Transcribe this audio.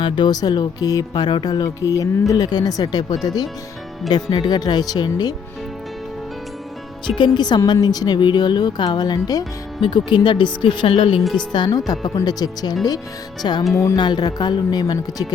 దోశలోకి, పరోటాలోకి, ఎందులోకైనా set అయిపోతుంది. డెఫినెట్గా try చేయండి. చికెన్కి సంబంధించిన వీడియోలు కావాలంటే మీకు కింద డిస్క్రిప్షన్లో లింక్ ఇస్తాను, తప్పకుండా చెక్ చేయండి. 3-4 రకాలు ఉన్నాయి మనకు చికెన్.